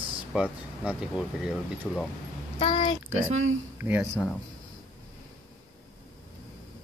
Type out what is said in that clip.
But not the whole video, it'll be too long. Bye. This one. Yes, now.